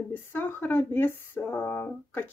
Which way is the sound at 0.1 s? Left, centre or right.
Left.